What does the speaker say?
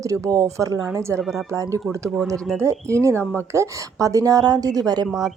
രൂപ ഓഫറിലാണ് gerbera plant കൊടുത്തു പോന്നിരുന്നത്. ഇനി നമുക്ക് 16-ാം തീയതി വരെ മാത്രം.